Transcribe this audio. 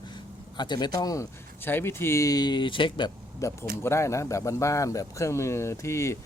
อาจจะไม่ต้องใช้วิธีเช็คแบบผมก็ได้นะ แบบบ้านๆแบบเครื่องมือที่